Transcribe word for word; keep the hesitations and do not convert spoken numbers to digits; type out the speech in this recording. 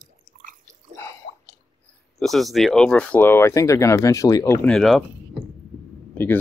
This is the overflow. I think they're gonna eventually open it up because